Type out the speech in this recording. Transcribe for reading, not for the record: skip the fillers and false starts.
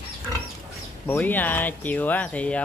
Buổi chiều á, thì.